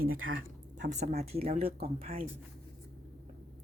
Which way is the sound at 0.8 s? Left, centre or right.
Right.